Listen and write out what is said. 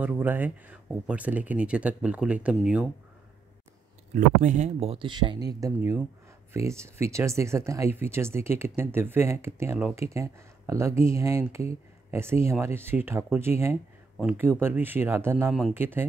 हो रहा है, ऊपर से लेके नीचे तक बिल्कुल एकदम न्यू लुक में है, बहुत ही शाइनी एकदम new face features देख सकते हैं। आई फीचर्स देखिए कितने दिव्य हैं, कितने अलौकिक हैं, अलग ही हैं इनके। ऐसे ही हमारे श्री ठाकुर जी हैं, उनके ऊपर भी श्री राधा नाम अंकित है।